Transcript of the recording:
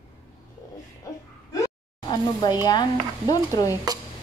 Ano ba yan? Don't throw it.